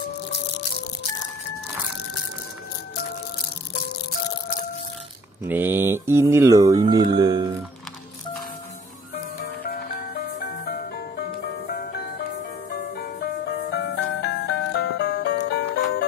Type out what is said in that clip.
Nih, ini loh, ini loh.